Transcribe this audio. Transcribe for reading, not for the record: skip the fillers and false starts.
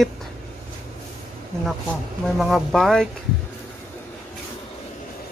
Nako, may mga bike.